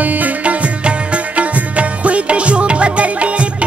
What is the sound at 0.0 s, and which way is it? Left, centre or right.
Music, right.